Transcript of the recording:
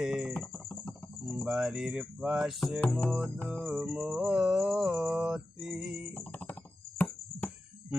বাড়ির পাশে মধুমতি।